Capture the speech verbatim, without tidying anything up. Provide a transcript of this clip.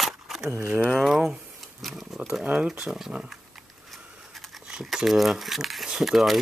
Zo, wat eruit. Nou, zit, uh, zit er al.